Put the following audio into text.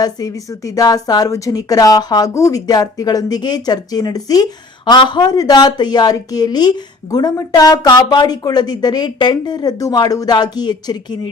ಸೇವಿಸುತ್ತಿದ್ದ ಸಾರ್ವಜನಿಕರ ಹಾಗೂ ವಿದ್ಯಾರ್ಥಿಗಳೊಂದಿಗೆ ಚರ್ಚೆ ನಡೆಸಿ ಆಹಾರದ ತಯಾರಿಕೆಯಲ್ಲಿ ಗುಣಮಟ್ಟ ಕಾಪಾಡಿಕೊಳ್ಳದಿದ್ದರೆ ಟೆಂಡರ್ ರದ್ದು ಮಾಡುವುದಾಗಿ ಎಚ್ಚರಿಕೆ.